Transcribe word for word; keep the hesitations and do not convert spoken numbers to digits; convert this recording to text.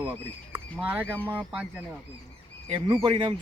વાપરી? મારા ગામમાં પાંચ જણે વાપર્યું છે. એમનું પરિણામ.